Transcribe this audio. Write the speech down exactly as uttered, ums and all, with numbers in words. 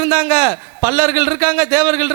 இருந்தாங்க, பள்ளர்கள் இருக்காங்க, தேவர்கள்.